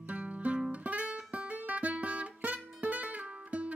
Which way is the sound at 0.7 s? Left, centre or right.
Right.